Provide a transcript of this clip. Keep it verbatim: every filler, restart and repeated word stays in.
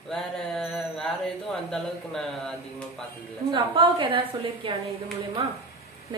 வேற வேற எதுவும் அந்த அளவுக்கு நான் அதிகமாக பார்த்ததில்ல. உங்க அப்பாவுக்கு ஏதாவது சொல்லிருக்கியா நீ இது மூலியமா?